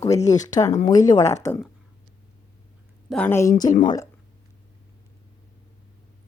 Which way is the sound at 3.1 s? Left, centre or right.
Centre.